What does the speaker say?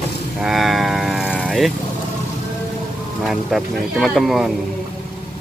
Nah, mantap nih teman-teman.